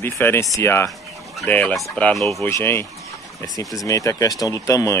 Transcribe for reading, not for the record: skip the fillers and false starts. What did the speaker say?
Diferenciar delas para a Novogen é simplesmente a questão do tamanho.